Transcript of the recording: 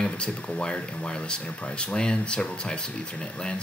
Of a typical wired and wireless enterprise LAN, several types of Ethernet LAN.